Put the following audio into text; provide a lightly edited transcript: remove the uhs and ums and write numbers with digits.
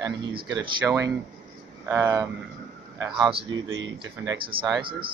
And he's good at showing how to do the different exercises.